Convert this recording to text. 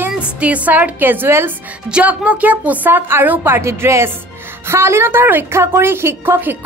T shirt, কেজুৱেলছ, জকমকীয়া পোছাক আৰু party dress. শালীনতা ৰক্ষা কৰি শিক্ষক।